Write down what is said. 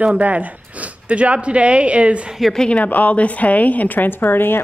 Still in bed. The job today is you're picking up all this hay and transporting it.